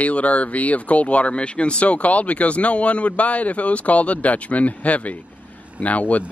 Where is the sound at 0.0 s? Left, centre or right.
Left.